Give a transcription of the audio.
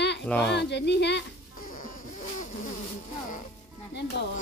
Lo. Nên.